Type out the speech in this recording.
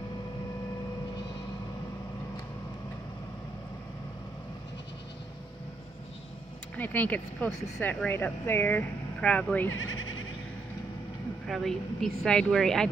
I think it's supposed to set right up there, probably. I'll probably decide where I